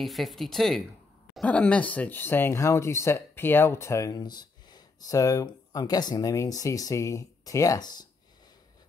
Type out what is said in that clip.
52. I had a message saying, how do you set PL tones? So I'm guessing they mean CCTS.